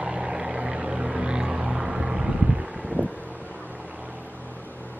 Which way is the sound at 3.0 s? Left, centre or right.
Right.